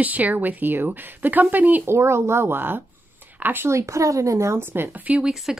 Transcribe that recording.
Share with you, the company Oraloa actually put out an announcement a few weeks ago.